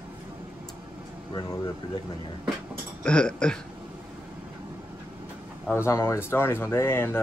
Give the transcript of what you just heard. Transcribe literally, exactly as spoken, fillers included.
We're in a little bit of a predicament here. I was on my way to Stoney's one day, and uh,